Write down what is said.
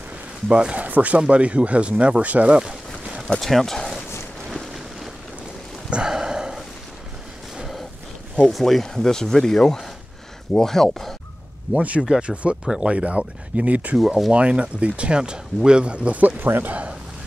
But for somebody who has never set up a tent, hopefully this video will help. Once you've got your footprint laid out, you need to align the tent with the footprint.